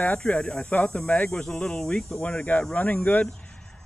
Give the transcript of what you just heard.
Battery. I thought the mag was a little weak, but when it got running good,